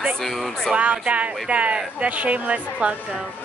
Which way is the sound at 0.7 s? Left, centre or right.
Right.